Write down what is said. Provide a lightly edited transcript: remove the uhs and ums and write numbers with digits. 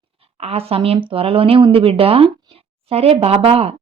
ఆ సమయం త్వరలోనే ఉంది బిడ్డ. సరే బాబా.